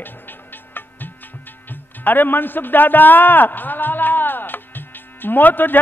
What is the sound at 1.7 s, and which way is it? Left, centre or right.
Speech, left.